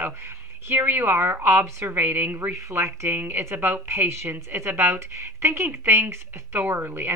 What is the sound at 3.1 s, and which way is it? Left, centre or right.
A woman's voice, right.